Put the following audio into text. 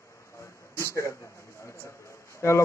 20 টাকা।